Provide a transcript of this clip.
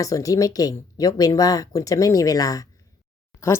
ส่วนที่ไม่เก่ง ยกเว้นว่าคุณจะไม่มีเวลา ข้อ